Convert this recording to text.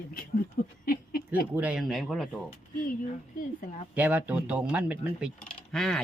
คือกูได้ยังไงคนละตัว คืออยู่ คือสลับ แต่ว่าตัวตรงมันไป 5